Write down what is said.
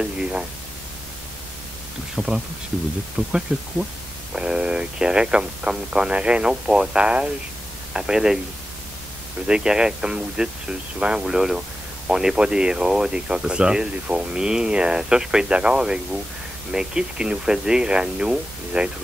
Vivant. Je comprends pas ce que vous dites. Pourquoi que quoi? Qu'il y aurait comme qu'on aurait un autre passage après la vie. Je veux dire qu'il y aurait, comme vous dites souvent, vous là, on n'est pas des rats, des crocodiles, des fourmis. Ça, je peux être d'accord avec vous. Mais qu'est-ce qui nous fait dire à nous, les êtres